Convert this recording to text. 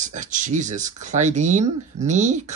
Jesus, Clydene? Nee?